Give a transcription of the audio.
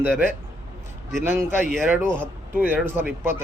ಅಂದರೆ ದಿನಾಂಕ 2-10-2025.